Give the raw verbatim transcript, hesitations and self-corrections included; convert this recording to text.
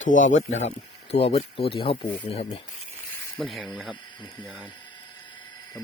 ทั่วเบิดนะครับ ทั่วเบิดตัวที่เขาปลูกนี่ครับนี่ มันแห้งนะครับนี่หญ้า